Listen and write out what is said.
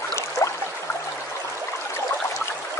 (no speech)